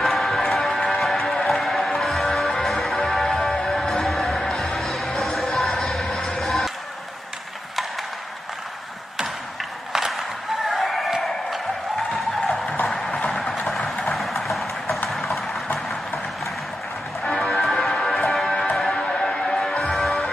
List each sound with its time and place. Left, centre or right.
0.0 s music: centre
4.7 s music: centre
9.9 s skateboard: centre
10.7 s a sound: centre
12.8 s a sound: centre
14.1 s clip-clop: centre
15.0 s vehicle: centre
17.2 s music: centre